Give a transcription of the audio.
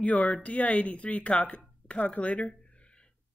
Your TI-83 calculator.